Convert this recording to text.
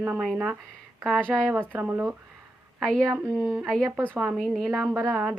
కాషాయ వస్త్రములు, అయ్యప్ప స్వామి నీలాంబర.